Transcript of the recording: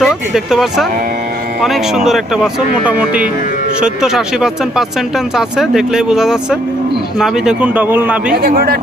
দেখতে পাচ্ছেন অনেক সুন্দর একটা বাছুর, মোটামুটি 70-80% পার্সেন্টেজ আছে, দেখলেই বোঝা যাচ্ছে। নাভি দেখুন, ডবল নাভি।